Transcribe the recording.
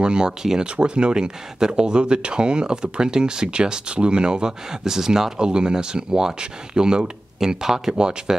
Marquis, and it's worth noting that although the tone of the printing suggests Luminova, this is not a luminescent watch. You'll note in Pocket Watch